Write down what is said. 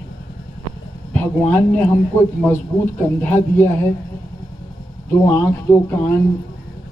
भगवान ने हमको एक मजबूत कंधा दिया है, दो आंख दो कान।